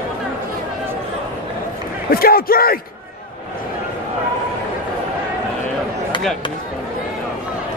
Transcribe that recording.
Let's go, Drake! Yeah, I got goosebumps right now.